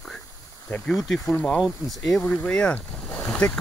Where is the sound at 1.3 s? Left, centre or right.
Centre.